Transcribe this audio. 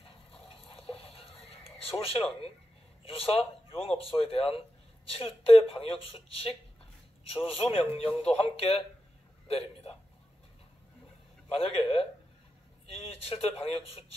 서울시는 유사 유흥업소에 대한 7대 방역수칙 준수명령도 함께 내립니다. 만약에 이 7대 방역수칙